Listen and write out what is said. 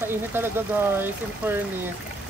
Mainit talaga guys, in fairness.